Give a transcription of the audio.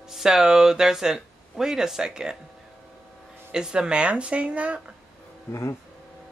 So there's an... Wait a second. Is the man saying that? Mm-hmm.